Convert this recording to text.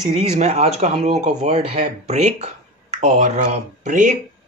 Series में आज का हम लोगों का वर्ड है ब्रेक। और ब्रेक।